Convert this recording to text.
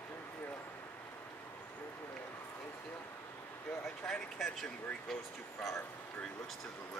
Heel. Heel. Heel. Heel. I try to catch him where he goes too far, where he looks to the left.